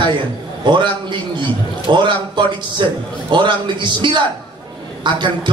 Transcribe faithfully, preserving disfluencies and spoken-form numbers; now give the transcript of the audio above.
Saya, orang Linggi, orang Port Dickson, orang Negeri Sembilan akan.